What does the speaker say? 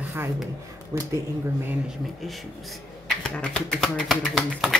Highway with the anger management issues. Gotta put the cards with the Holy Spirit.